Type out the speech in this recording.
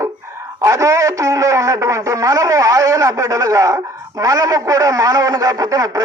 అదే తీరులో ఉన్నటువంటి మనము ఆయన బిడ్డలుగా, మనము కూడా మానవునిగా పుట్టిన.